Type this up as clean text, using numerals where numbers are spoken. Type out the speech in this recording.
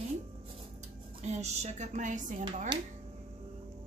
And shook up my sandbar.